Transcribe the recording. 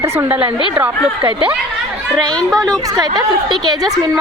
ఉండాలండి డ్రాప్ లూప్కి అయితే. రెయిన్బో లూప్స్కి అయితే 50 kgs minimum.